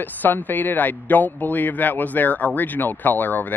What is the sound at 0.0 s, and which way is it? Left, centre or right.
A man's voice, left.